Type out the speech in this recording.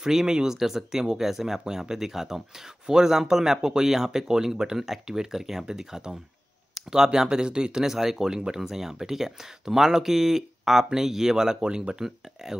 Free में use कर सकते हैं। वो कैसे, मैं आपको यहाँ पे दिखाता हूँ। फॉर एग्जांपल मैं आपको कोई यहाँ पे calling button activate करके यहाँ पे दिखाता हूँ। तो आप यहाँ पे देख सकते हो इतने सारे कॉलिंग बटन हैं यहाँ पे, ठीक है। तो मान लो कि आपने ये वाला कॉलिंग बटन